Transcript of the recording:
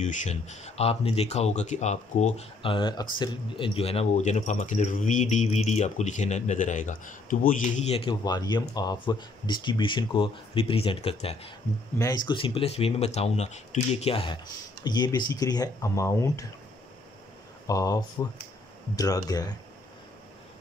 आपने देखा होगा कि आपको अक्सर जो है ना वो जनरल फार्मा के अंदर VD VD आपको लिखे नज़र आएगा, तो वो यही है कि volume of distribution को रिप्रेजेंट करता है। मैं इसको सिंपलेस्ट वे में बताऊँ ना तो ये क्या है, ये बेसिकली है amount of drug है।